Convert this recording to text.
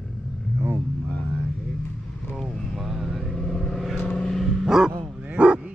Oh my. Oh my. Oh, there he